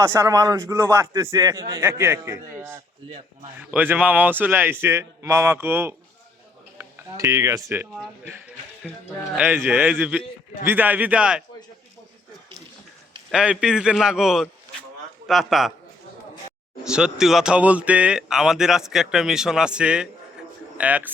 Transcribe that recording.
বাসার মানুষগুলো বাড়তেছে একে একে। ওই যে মামাও চলে আইছে, মামাকেও ঠিক আছে। এই যে বিদায় বিদায়। এই পিড়িতের নাগর টাটা। সত্যি কথা বলতে আমাদের আজকে একটা মিশন আছে। এক।